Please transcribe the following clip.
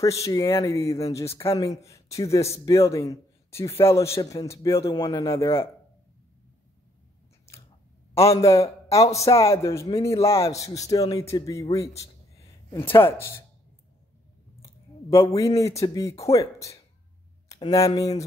Christianity than just coming to this building to fellowship and to building one another up. On the outside, there's many lives who still need to be reached and touched. But we need to be equipped. And that means